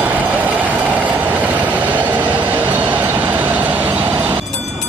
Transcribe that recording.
(no speech)